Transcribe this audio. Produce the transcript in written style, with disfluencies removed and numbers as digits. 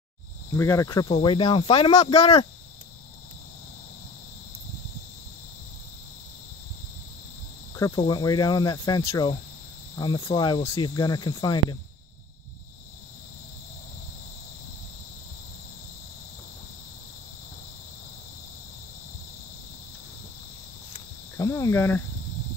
We got a cripple way down. Find him up, Gunner! Cripple went way down on that fence row. On the fly, we'll see if Gunner can find him. Come on, Gunner.